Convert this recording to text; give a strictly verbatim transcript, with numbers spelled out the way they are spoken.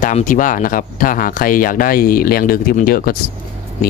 ตามที่ว่านะครับ ถ้าหากใครอยากได้แรงดึงที่มันเยอะก็ นี่